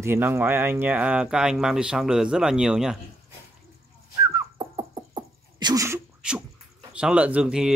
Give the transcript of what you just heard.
Thì năm ngoái các anh mang đi sang đời rất là nhiều nha. Sang lợn rừng thì.